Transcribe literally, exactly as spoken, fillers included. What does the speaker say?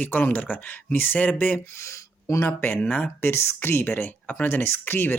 কলম দরকার। Mi serve una penna per scrivere. আপনারা জানেন, scrivere।